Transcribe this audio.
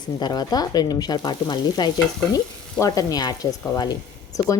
తర్వాత 2 నిమిషాల పాటు మళ్ళీ ఫ్రై చేసుకొని వాటర్ని యాడ్ చేసుకోవాలి. సో కొంచెం.